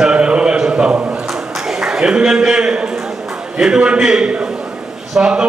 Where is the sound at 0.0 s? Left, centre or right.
Centre.